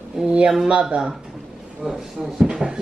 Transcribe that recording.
Your mother. Oh, it smells good.